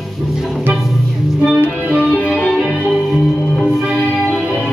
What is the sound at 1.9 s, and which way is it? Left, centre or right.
Music, centre.